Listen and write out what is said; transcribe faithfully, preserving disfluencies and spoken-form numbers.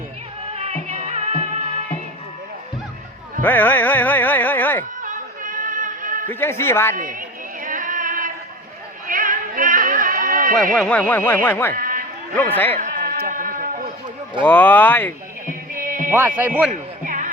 เฮ้ยเฮ้ยเฮ้ยเฮ้ยเฮ้ยเฮ้ยเฮ้ย คือจังสี่บาทนี่ ห้วยห้วยห้วยห้วยห้วยห้วยห้วย ลงใส่ โอ้ย ฮอดใส่มุ่น